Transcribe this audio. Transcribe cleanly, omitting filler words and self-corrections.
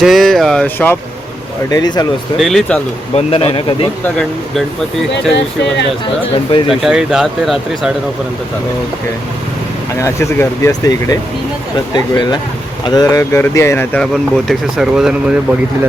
ते shop daily चालू असतं? डेली चालू. बंद नाही ना कधी? फक्त गणपतीच्या दिवशी बंद असतं. गणपती दिवशी. सकाळी 10 ते रात्री 9:30 पर्यंत चालू. ओके. आणि अशीच गर्दी असते इकडे प्रत्येक वेळेला. आता जरा गर्दी आहे ना, तर आपण बहुतेक सर्वजण म्हणजे बघितलेले.